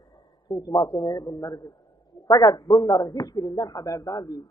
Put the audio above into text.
Tutmasını bunları bilir. Fakat bunların hiçbirinden haberdar değil.